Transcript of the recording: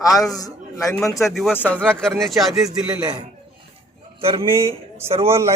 आज लाईनमनचा दिवस साजरा करण्याचे आदेश दिलेले आहे. तर मी सर्व.